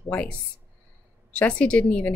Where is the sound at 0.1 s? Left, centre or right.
Left.